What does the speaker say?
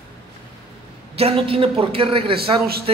Ya no tiene por qué regresar usted.